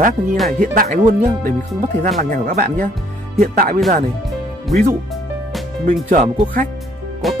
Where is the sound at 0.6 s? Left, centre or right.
Right.